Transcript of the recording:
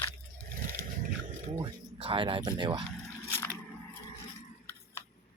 โอ้ย ขายหลายปานใดวะ